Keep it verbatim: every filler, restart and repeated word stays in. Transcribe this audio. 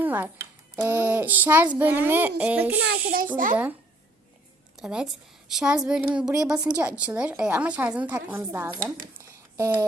Var. Ee, şarj bölümü e, Bakın arkadaşlar. Burada. Evet. Şarj bölümü buraya basınca açılır. E, ama şarjını takmanız lazım. E,